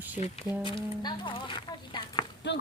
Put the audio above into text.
Si tiag.